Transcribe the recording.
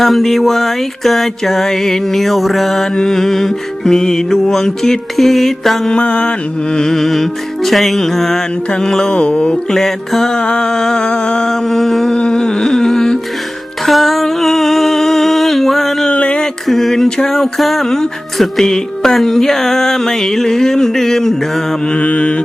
มดีไว้กายใจเหนี่ยวรั้น มีดวงจิตที่ตั้งมั่น ใช้งานทั้งโลกและธรรม ทั้งวันและคืนเช้าค่ำ สติปัญญาไม่ลืมดื่มด่ำ